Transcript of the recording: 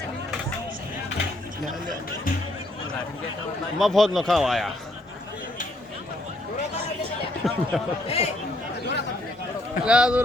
મફત નો ખાવા આયા.